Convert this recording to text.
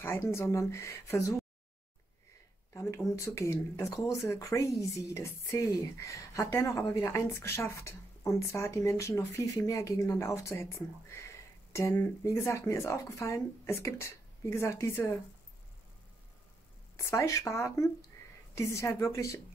Sondern versuchen, damit umzugehen. Das große Crazy, das C, hat dennoch aber wieder eins geschafft, und zwar die Menschen noch viel, viel mehr gegeneinander aufzuhetzen. Denn, wie gesagt, mir ist aufgefallen, es gibt, wie gesagt, diese zwei Sparten, die sich halt wirklich